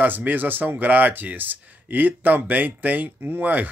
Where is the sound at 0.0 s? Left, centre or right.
Right.